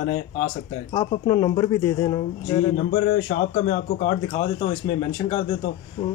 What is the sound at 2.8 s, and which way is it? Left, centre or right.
Speech, left.